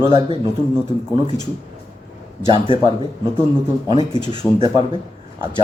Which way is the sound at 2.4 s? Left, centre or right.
Right.